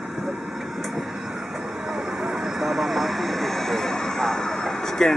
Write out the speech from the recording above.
危険。